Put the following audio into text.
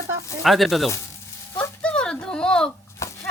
আয়াত এটা দাও। কত বড় ধমক।